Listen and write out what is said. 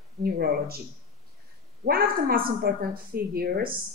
neurology. One of the most important figures